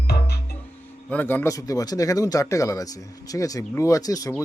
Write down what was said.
আপনারা গানটা শুনতে পাচ্ছেন। এখানে দেখুন চারটে কালার আছে, ঠিক আছে, ব্লু আছে, সবুজ।